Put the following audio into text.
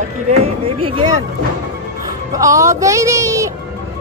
Lucky day, maybe again. Oh, baby!